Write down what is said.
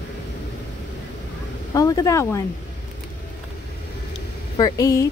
Oh, look at that one. For 8.